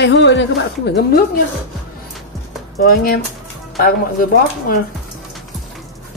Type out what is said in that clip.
Hơi nên các bạn không phải ngâm nước nhé. Rồi anh em, mọi người bóp.